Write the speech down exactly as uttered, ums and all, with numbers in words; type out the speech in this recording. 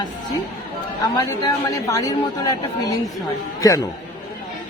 আসছি, আমার এটা মানে বাড়ির মতন একটা ফিলিংস হয়। কেন?